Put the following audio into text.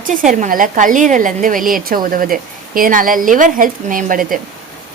நச்சு சேர்மங்களை கல்லீரல்லேருந்து வெளியேற்ற உதவுது. இதனால லிவர் ஹெல்த் மேம்படுது.